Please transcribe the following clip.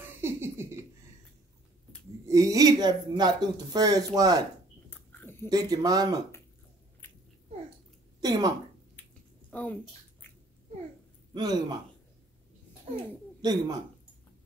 He eat that not through the first one. Thank you, mama. Thank you, mama. Thank you, mama. Thank you, mama.